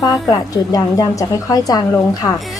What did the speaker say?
ฝ้ากระจุดด่างดำจะค่อยๆ จางลงค่ะ